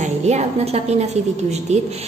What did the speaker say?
عاودنا تلاقينا في فيديو جديد.